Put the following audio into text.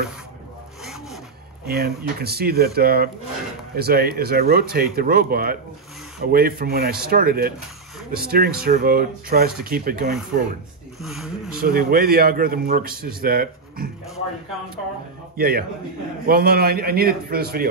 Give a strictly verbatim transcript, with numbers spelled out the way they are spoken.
And you can see that uh, as I, as I rotate the robot away from when I started it, the steering servo tries to keep it going forward. Mm-hmm. So the way the algorithm works is that, Can I borrow your cone, Carl? yeah, yeah. Well, no, no, I, I need it for this video.